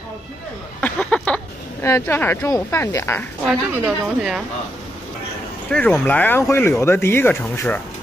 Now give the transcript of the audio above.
正好中午饭点儿，哇，这么多东西啊！这是我们来安徽旅游的第一个城市。